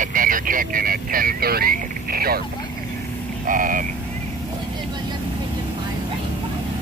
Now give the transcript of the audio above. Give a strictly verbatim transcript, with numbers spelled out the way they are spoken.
Vendor check-in at ten thirty sharp. Um,